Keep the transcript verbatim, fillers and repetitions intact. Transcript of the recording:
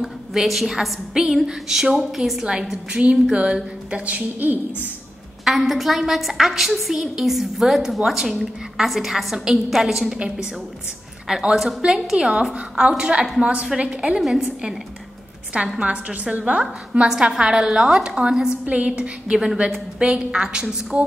Where she has been showcased like the dream girl that she is. And the climax action scene is worth watching as it has some intelligent episodes and also plenty of outer atmospheric elements in it. Stuntmaster Silva must have had a lot on his plate given with big action scope.